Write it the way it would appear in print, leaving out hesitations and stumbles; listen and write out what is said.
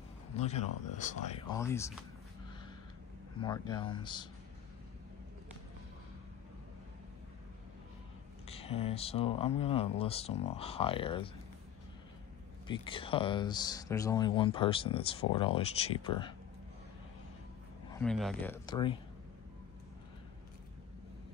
Look at all this, like all these markdowns. Okay, so I'm gonna list them higher because there's only one person that's $4 cheaper. How many did I get? 3?